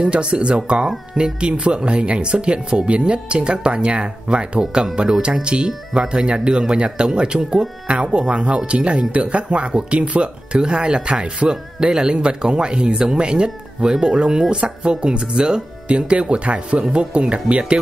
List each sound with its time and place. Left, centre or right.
0.0 s speech: right
9.9 s speech: right
15.9 s speech: right